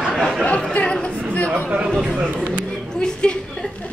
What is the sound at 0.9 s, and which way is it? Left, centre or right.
Chatter, left.